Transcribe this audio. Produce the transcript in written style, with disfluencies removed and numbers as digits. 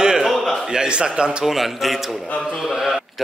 Ja, ich sag Dantona, Daytona. Dantona, ja.